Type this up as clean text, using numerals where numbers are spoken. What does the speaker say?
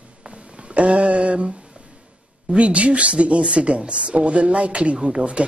reduce the incidence or the likelihood of getting.